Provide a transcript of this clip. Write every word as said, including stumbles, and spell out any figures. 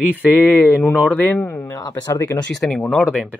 Dice en un orden, a pesar de que no existe ningún orden, pero